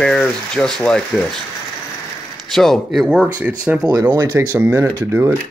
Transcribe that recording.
Pairs just like this. So it works, it's simple, it only takes a minute to do it.